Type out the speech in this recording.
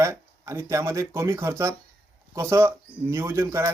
आहे आणि त्यामध्ये कमी खर्चात कसं नियोजन करायचं.